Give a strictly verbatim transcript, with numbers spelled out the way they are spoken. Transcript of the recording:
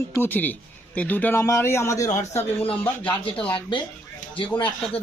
Two three. তো এই দুটো নাম্বারই আমাদের WhatsApp, imo number. যার যেটা লাগবে, যে কোনো একটাতে।